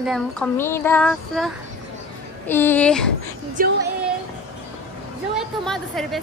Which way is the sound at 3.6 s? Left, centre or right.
Right.